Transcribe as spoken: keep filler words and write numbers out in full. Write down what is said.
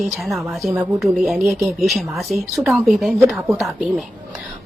ချမ်းသာပါစေမဘူးတူလေးအန်ဒီရဲ့ကင်းဘေးရှင်ပါစေဆုတောင်းပေးပဲမေတ္တာပို့တာပေးမယ်။